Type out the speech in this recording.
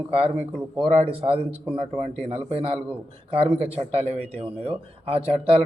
కార్మికులు పోరాడి సాధించుకున్నటువంటి 44 కార్మిక చట్టాలు ఏవైతే ఉన్నాయో ఆ చట్టాలను.